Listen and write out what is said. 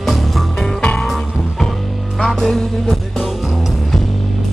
My baby let me go.